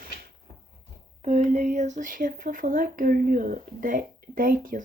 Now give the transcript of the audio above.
Böyle yazı şeffaf olarak görülüyor. Date yazı.